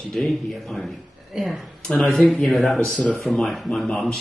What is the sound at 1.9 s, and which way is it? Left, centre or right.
Speech, centre.